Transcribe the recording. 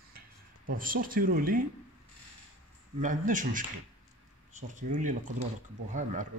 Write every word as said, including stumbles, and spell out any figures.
Bon، في sortie relais ما عندناش مشكل، sortie relais نقدروا نركبوها مع.